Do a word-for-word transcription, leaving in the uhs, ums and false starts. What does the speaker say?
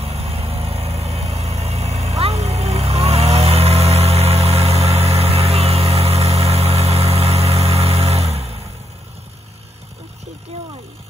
Why are you doing hot? What's he doing?